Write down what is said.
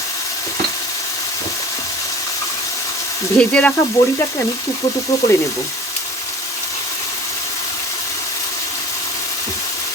ভেজে রাখা বড়িটাকে আমি টুকরো টুকরো করে নেব।